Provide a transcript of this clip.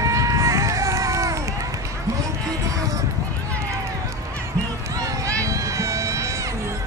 Broke it up. Broke it up.